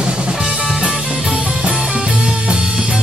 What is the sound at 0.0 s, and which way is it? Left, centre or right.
Music, right.